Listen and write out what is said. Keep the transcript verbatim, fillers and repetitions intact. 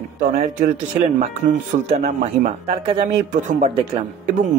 তনয়ের চরিত্র ছিলেন মাখনুন সুলতানা মাহিমা। তার কাজ আমি এই প্রথমবার দেখলাম এবং।